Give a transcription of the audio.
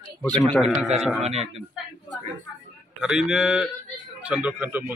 बसुमतारी। गोथां जारिमिनानो एकदम। थारैनो चन्द्रकान्त।